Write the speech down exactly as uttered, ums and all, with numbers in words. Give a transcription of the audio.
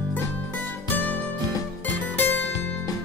(no speech)